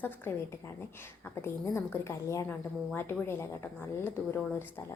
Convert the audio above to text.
Subscribe ചെയ്തിട്ട് കാണണേ. അപ്പോൾ ഇന്ന് നമുക്കൊരു കല്യാണമുണ്ട്, മൂവാറ്റുപുഴയിലാണ് കേട്ടോ. നല്ല ദൂരമുള്ളൊരു സ്ഥലം.